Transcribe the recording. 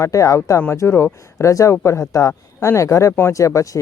માટે આવતા મજૂરો રજા ઉપર હતા અને ઘરે પહોંચ્યા પછી.